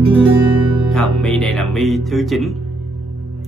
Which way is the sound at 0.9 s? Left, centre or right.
Centre.